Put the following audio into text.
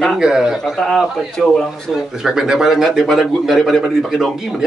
Enggak. Kata apa, cow langsung. Respect man daripada dipakai dongki mending.